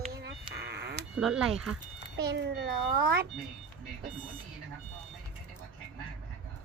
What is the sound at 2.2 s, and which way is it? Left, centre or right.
A child's voice, right.